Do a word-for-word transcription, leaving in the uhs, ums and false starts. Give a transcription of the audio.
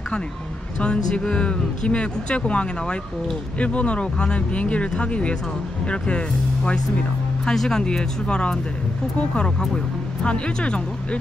하네요. 저는 지금 김해 국제공항에 나와 있고 일본으로 가는 비행기를 타기 위해서 이렇게 와 있습니다. 한 시간 뒤에 출발하는데 후쿠오카로 가고요. 한 일주일 정도?